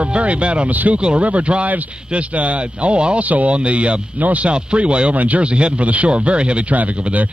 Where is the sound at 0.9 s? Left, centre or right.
Right.